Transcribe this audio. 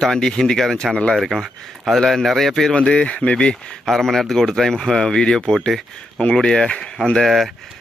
தாண்டி ஹிந்திக்காரன் சேனல்லாம் இருக்கலாம். அதில் நிறைய பேர் வந்து மேபி அரை மணி நேரத்துக்கு ஒரு டைம் வீடியோ போட்டு உங்களுடைய அந்த